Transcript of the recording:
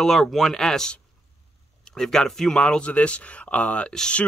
LR1S, they've got a few models of this.